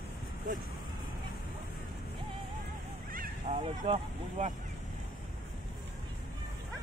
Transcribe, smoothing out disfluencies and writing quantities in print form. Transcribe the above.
Good. Let's go. Move on.